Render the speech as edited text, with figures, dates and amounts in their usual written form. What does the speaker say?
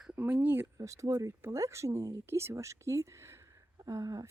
Мені створюють полегшення якісь важкі.